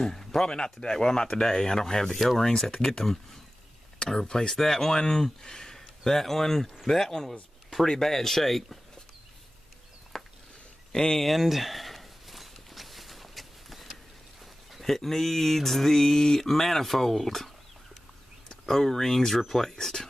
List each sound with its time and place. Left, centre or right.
0.0 s a sound: centre
0.4 s speech: left
4.3 s speech: left
4.6 s speech: centre
10.1 s a sound: centre
10.9 s speech: centre
11.1 s walk: centre
14.4 s a sound: centre
14.9 s speech: centre
18.7 s speech: centre